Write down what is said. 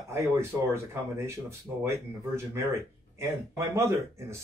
I always saw her as a combination of Snow White and the Virgin Mary. And my mother, in a